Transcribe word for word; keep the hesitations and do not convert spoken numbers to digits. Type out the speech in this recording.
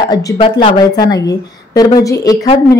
अजिबात लावायचा नाहीये. तर भजी एखाद मिनिट.